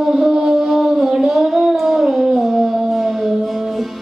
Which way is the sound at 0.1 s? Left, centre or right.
Centre.